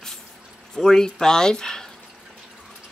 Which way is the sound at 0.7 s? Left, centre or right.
Centre.